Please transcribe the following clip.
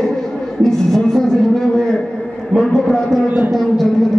इस संस्था से जुड़े हुए हैं, मैं उनको प्रार्थना करता हूँ जल्दी जल्दी।